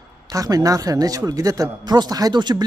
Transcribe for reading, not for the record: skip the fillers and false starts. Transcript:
Taxmin narxi nechi pul? Где-то просто haydovchi.